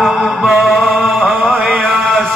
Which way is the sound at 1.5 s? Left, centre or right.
Right.